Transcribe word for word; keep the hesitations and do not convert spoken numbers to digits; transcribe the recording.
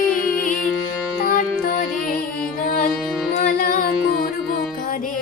তার তরে গান মালা করব কারে।